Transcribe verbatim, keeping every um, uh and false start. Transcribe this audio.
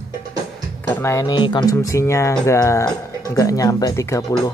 Karena ini konsumsinya nggak nggak nyampe tiga puluh.